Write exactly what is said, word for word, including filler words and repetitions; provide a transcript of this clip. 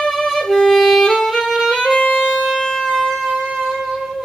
(no speech)